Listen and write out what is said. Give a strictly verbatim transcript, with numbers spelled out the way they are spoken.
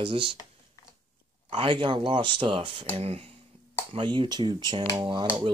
This I got a lot of stuff, and my YouTube channel, I don't really.